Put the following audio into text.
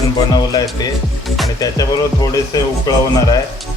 बनवलं आहे ते आणि त्याच्याबरोबर थोडेसे उकळवणार आहे.